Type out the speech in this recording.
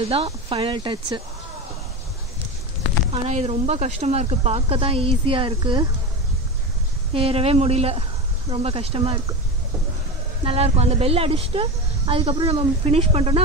இதுதான் final Dutch. ஆனால் இது ரொம்ப கஷ்டமாக இருக்குது, பார்க்க தான் ஈஸியாக இருக்குது, ஏறவே முடியல, ரொம்ப கஷ்டமாக இருக்குது. நல்லாயிருக்கும். அந்த பெல் அடிச்சுட்டு அதுக்கப்புறம் நம்ம ஃபினிஷ் பண்ணிட்டோம்னா.